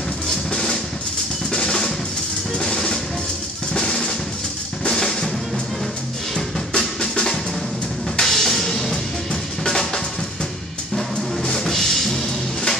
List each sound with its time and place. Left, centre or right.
0.5 s drum: centre
2.6 s drum: centre
7.0 s music: centre
11.0 s music: centre